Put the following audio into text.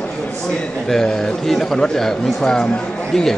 แต่ที่นครวัดจะมีความยิ่งใหญ่